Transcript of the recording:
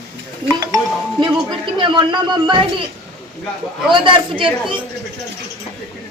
మీ ముగ్గురికి మేము ఉన్నామమ్మా అని ఓదార్పు చెప్పి.